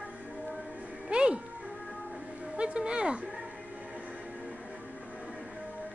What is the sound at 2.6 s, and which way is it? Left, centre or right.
Music, centre.